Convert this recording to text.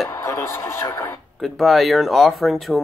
Goodbye, you're an offering to a